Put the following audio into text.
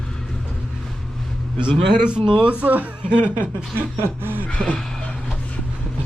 Змерз носа.